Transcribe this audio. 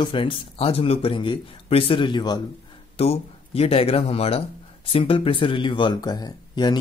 तो फ्रेंड्स, आज हम लोग पढ़ेंगे pressure relief valve. तो ये डायग्राम हमारा simple pressure relief valve का है, यानी।